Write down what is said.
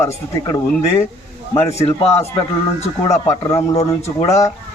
పరిస్థితి ఇక్కడ ఉంది. మరి శిల్ప హాస్పిటల్ నుంచి కూడా పట్టణంలో నుంచి కూడా